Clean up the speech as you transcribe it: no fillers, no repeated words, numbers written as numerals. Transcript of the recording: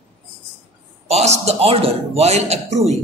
Passed the order while approving.